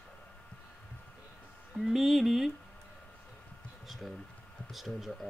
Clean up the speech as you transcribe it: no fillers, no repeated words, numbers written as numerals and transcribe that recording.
Meanie. Stone. Stones are